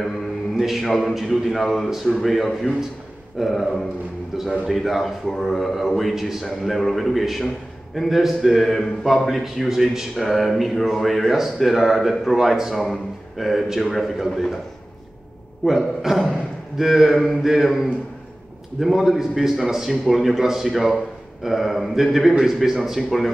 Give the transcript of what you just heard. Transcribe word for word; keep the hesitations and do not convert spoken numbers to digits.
National Longitudinal Survey of Youth. Um, those are data for uh, wages and level of education. And there's the public usage uh, micro areas that are that provide some uh, geographical data. Well, the, the, the model is based on a simple neoclassical, um, the, the paper is based on simple neoclassical